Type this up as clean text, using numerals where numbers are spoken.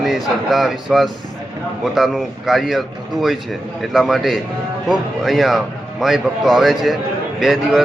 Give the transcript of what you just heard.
શ્રદ્ધા, વિશ્વાસ, પોતાનું કાર્ય થતું હોય છે, એટલા માટે ખૂબ અહીંયા માઈ ભક્તો આવે છે. 2 દિવસ.